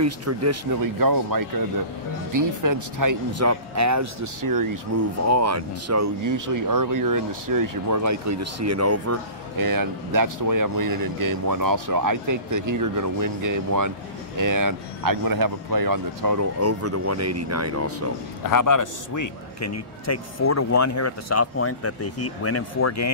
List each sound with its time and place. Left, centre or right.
0.0 s speech: right
18.4 s a man's voice: left